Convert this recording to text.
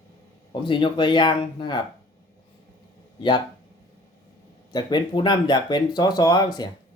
ผมสิยกตัวอย่างนะครับ อยากเป็นผู้นำอยากเป็นสสจังซี้